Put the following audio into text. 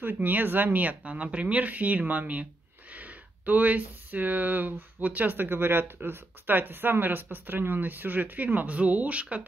Незаметно, например, фильмами. То есть, вот часто говорят, кстати, самый распространенный сюжет фильмов «Золушка».